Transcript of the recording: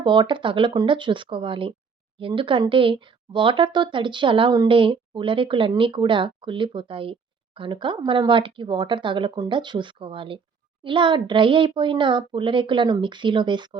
Water తగలకుండా చూసుకోవాలి. ఎందుకంటే వాటర్తో తడిచి అలా ఉండే పూలరేకులన్నీ కూడా కుళ్ళిపోతాయి. కనుక మనం వాటికి వాటర్ తగలకుండా చూసుకోవాలి. ఇలా డ్రై అయిపోయిన పూలరేకులను మిక్సీలో వేసుకో.